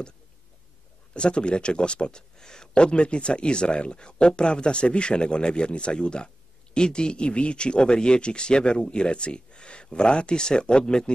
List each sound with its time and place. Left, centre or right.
1.1 s speech: left